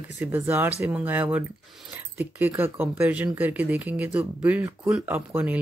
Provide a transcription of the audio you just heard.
किसी बाज़ार से मंगाया हुआ टिक्के का कंपैरिजन करके देखेंगे तो बिल्कुल आपको नहीं।